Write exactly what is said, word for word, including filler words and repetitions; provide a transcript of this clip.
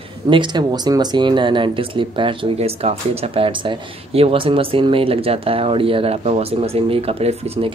Next है washing machine and anti slip pads, जो कि गाइस काफ़ी अच्छा पैड्स है। ये वॉशिंग मशीन में ही लग जाता है और ये अगर आपका वॉशिंग मशीन में ही कपड़े खींचने।